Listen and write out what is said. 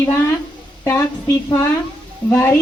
તાક Shifa Wari.